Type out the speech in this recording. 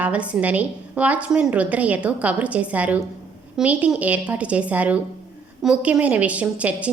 రావాల్సిందని watchman రుద్రయ్యతో కబురు చేశారు. Meeting ఏర్పాటు చేశారు. ముఖ్యమైన విషయం.